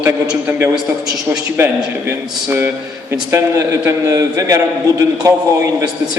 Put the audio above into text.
Tego, czym ten Białystok w przyszłości będzie. Więc ten wymiar budynkowo-inwestycyjny.